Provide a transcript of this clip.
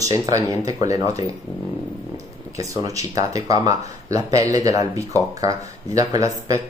C'entra niente con le note che sono citate qua, ma la pelle dell'albicocca gli dà quell'aspetto.